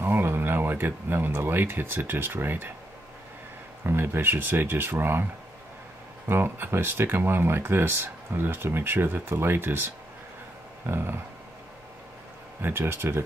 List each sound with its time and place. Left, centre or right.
0.0 s speech: right
3.8 s speech: right
6.2 s speech: right
12.6 s speech: right